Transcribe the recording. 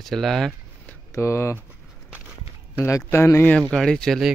चला है, तो लगता नहीं अब गाड़ी चले।